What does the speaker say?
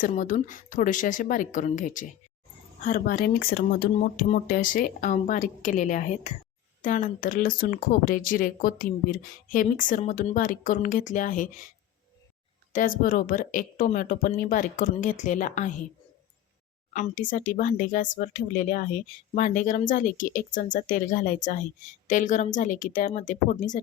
मिक्सरमधून थोडेसे असे बारीक करून घ्यायचे. हरभरे मिक्सरमधून मोठे मोठे असे बारीक केलेले आहेत. त्यानंतर लसूण, खोबरे, जिरे, कोथिंबीर हे मिक्सरमधून बारीक करून घेतले आहे. त्याचबरोबर एक टोमॅटो पण मी बारीक करून घेतलेला आहे. आमटीसाठी भांडे गॅसवर ठेवलेले आहे. भांडे गरम झाले की एक चमचा तेल घालायचं आहे. तेल गरम झाले की त्यामध्ये फोडणीसाठी.